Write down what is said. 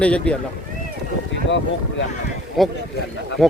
ได้จักเดือนแล้ว คิดว่า 6 เดือนครับ 6 เดือนนะครับ 6